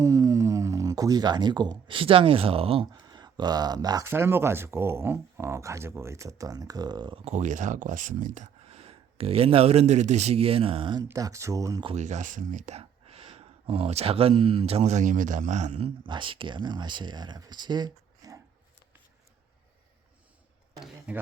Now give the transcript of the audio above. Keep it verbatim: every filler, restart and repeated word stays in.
고기가 아니고 시장에서 어, 막 삶아가지고 어, 가지고 있었던 그 고기 사갖고 왔습니다. 그 옛날 어른들이 드시기에는 딱 좋은 고기 같습니다. 어, 작은 정성입니다만 맛있게 여명하셔요, 할아버지.